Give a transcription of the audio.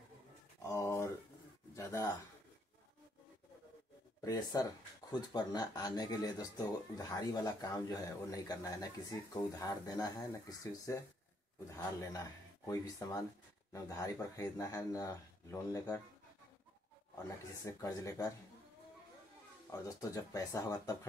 और ज़्यादा प्रेशर खुद पर ना आने के लिए दोस्तों उधारी वाला काम जो है वो नहीं करना है, ना किसी को उधार देना है, ना किसी से उधार लेना है। कोई भी सामान न उधारी पर ख़रीदना है, न लोन लेकर और न किसी से कर्ज लेकर। और दोस्तों जब पैसा होगा तब।